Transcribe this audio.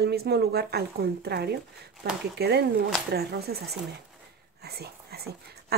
Mismo lugar al contrario, para que queden nuestras rosas así, miren. Así, así.